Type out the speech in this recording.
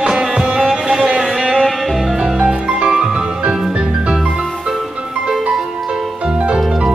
(no speech)